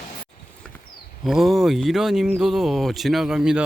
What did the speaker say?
이런 임도도 지나갑니다.